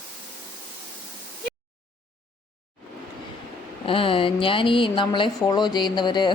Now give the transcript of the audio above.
ഞാനീ നമ്മളെ ഫോളോ ചെയ്യുന്നവർ.